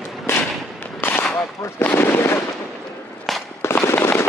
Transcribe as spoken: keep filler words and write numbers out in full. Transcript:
All right, first guy.